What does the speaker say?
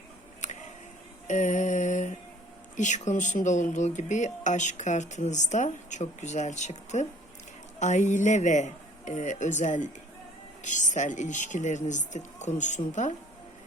İş konusunda olduğu gibi aşk kartınız da çok güzel çıktı. Aile ve özel kişisel ilişkileriniz konusunda.